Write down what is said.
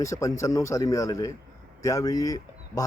1995 साली मिळालेले. त्यावेळी.